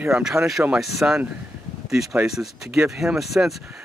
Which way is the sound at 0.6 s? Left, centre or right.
Right.